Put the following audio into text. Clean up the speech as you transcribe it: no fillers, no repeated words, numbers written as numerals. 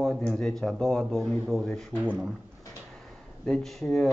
Din 10 a 2 2021. Deci,